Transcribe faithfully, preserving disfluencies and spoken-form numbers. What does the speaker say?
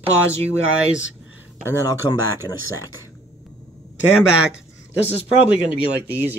Pause you guys, and then I'll come back in a sec. Okay, I'm back. This is probably gonna be like the easiest.